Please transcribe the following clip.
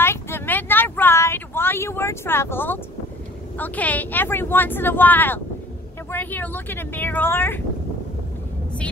Like the midnight ride while you were traveled. Okay, every once in a while. And we're here looking in the mirror. See